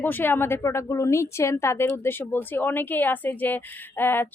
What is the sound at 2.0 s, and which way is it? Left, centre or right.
Speech, left.